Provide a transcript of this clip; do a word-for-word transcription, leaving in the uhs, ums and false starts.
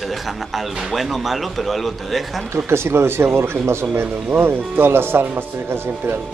Te dejan algo bueno o malo, pero algo te dejan. Creo que así lo decía Borges más o menos, ¿no? Todas las almas te dejan siempre algo.